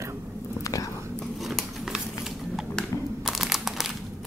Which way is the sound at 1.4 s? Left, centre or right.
Centre.